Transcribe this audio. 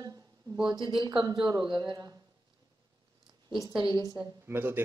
बहुत ही दिल कमज़ोर हो गया मेरा इस तरीके से। मैं तो।